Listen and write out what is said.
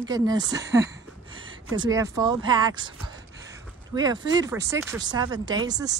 Goodness, because we have full packs. We have food for 6 or 7 days this